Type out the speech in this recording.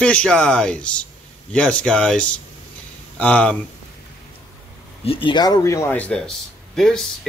Fisheyes. Yes, guys. You got to realize this. This